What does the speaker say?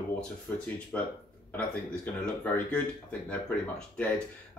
Water footage, but I don't think it's going to look very good. I think they're pretty much dead.